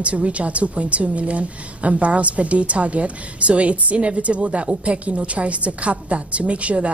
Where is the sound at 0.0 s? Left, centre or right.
Right.